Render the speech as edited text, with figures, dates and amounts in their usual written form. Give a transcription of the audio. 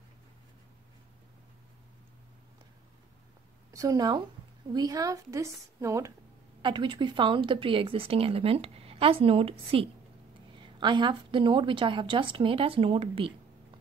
So now we have this node at which we found the pre-existing element as node C. I have the node which I have just made as node B.